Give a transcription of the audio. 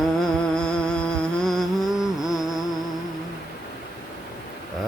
(no speech)